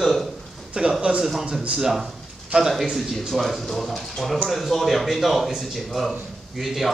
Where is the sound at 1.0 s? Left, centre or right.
Right.